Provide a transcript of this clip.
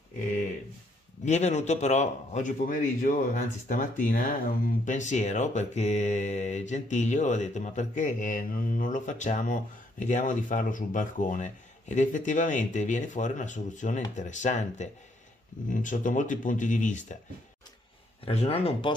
E mi è venuto però oggi pomeriggio, anzi stamattina, un pensiero, perché Gentiglio ha detto: ma perché non lo facciamo, vediamo di farlo sul balcone. Ed effettivamente viene fuori una soluzione interessante sotto molti punti di vista. Ragionando un po'